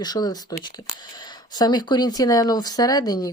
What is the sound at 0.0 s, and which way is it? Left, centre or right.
Speech, centre.